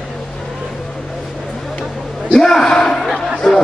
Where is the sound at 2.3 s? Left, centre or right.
Centre.